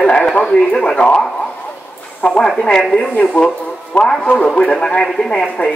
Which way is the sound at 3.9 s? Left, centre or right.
Left.